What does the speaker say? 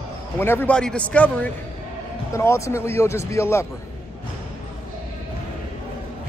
And when everybody discover it, then ultimately you'll just be a leper.